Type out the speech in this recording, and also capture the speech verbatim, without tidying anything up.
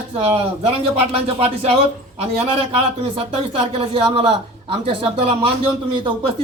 अ, जरांगे पाटलांच्या पाठीशी आहोत आणि येणाऱ्या काळात तुम्ही सत्तावीस तारखेला जे आम्हाला आमच्या शब्दाला मान देऊन तुम्ही इथं उपस्थित.